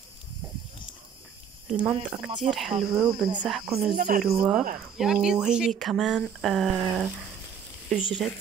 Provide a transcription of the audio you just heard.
المنطقة كتير حلوة وبنصحكن تزوروها، وهي كمان أجرة.